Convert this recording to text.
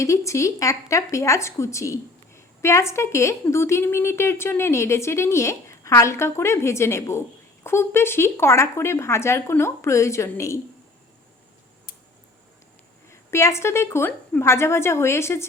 দিচ্ছি একটা পেঁয়াজ কুচি। পেঁয়াজটাকে 2-3 মিনিটের জন্য নেড়ে চেড়ে নিয়ে হালকা করে ভেজে নেব। খুব বেশি কড়া করে ভাজার কোনো প্রয়োজন নেই। পেঁয়াজটা দেখুন ভাজা ভাজা হয়ে এসেছে।